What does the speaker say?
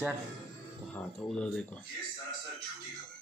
तो हाँ, तो उधर देखो।